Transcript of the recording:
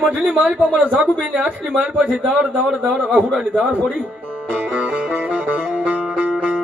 મઠની માલપા મારા જાગુબેન આખરી માલપાથી દાળ દાળ દાળ આહુડાની દાળ પડી.